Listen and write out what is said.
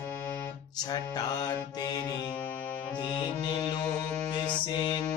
छटा तेरी तीन लोक से।